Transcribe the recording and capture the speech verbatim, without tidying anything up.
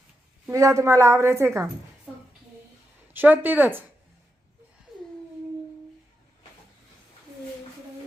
मी जाते, मला आवरायचंय का. शोध तिथंच.